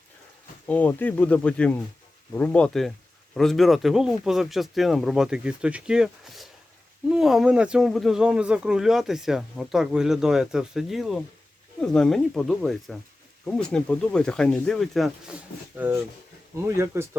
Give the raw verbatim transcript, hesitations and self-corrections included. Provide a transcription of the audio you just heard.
От, і буде потім рубати, розбирати голову по запчастинам, рубати кісточки. Ну, а ми на цьому будемо з вами закруглятися. Отак виглядає це все діло. Не знаю, мені подобається. Комусь не подобається, хай не дивиться. Е, ну, якось так.